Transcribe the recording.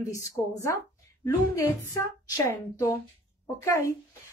Viscosa, lunghezza 100, ok?